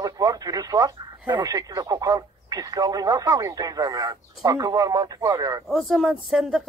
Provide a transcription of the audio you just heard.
Var, virüs var. Ben o şekilde kokan pis halıyı nasıl alayım teyzem yani? Akıl var, mantık var yani. O zaman sende.